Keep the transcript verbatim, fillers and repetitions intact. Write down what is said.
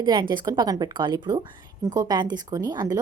Grind చేసుకొని పక్కన పెట్టుకోవాలి. ఇప్పుడు ఇంకో ప్యాన్ తీసుకొని అందులో.